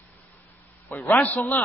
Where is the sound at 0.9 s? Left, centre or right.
Left.